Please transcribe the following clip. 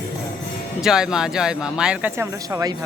জয় মা, জয় মা। মায়ের কাছে আমরা সবাই।